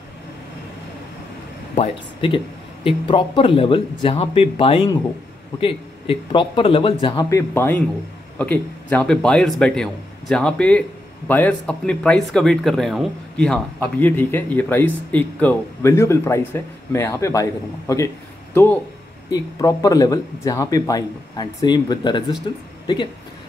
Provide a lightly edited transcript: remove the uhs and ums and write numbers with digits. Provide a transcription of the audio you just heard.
Buyers, ठीक है। एक प्रॉपर लेवल जहां पे बाइंग हो, ओके, एक प्रॉपर लेवल जहां पे बाइंग हो, ओके, जहां पे बायर्स बैठे हों, जहां पे बायर्स अपने प्राइस का वेट कर रहे हों कि हाँ अब ये ठीक है, ये प्राइस एक वैल्यूएबल प्राइस है, मैं यहाँ पे बाय करूँगा, ओके। तो एक प्रॉपर लेवल जहाँ पे बाइंग हो, and same with the resistance, ठीक है।